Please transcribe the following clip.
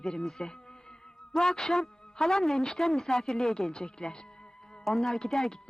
Birbirimize. Bu akşam halam ve eniştem misafirliğe gelecekler. Onlar gider gitmez.